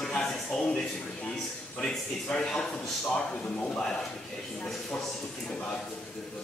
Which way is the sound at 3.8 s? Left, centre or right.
Centre.